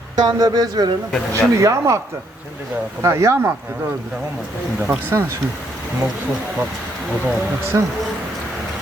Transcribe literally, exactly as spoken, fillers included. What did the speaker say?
Bir tane de bez verelim. Şimdi yağ mı aktı? Ha, yağ mı aktı? Doğru. Baksana şimdi. Baksana.